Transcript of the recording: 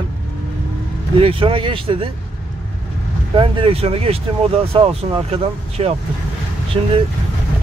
Direksiyona geç dedi. Ben direksiyona geçtim. O da sağ olsun arkadan şey yaptı. Şimdi.